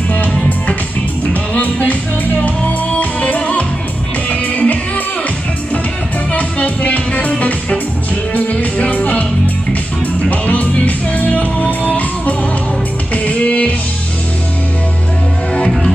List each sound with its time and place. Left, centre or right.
1.3 s music: left
6.3 s music: left
10.3 s music: left
13.1 s music: left